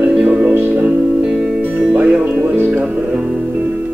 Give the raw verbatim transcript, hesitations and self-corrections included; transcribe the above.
In jou loslaat, toe by jou boodskap bring.